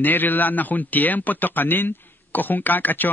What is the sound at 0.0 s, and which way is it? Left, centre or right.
A man's voice, left.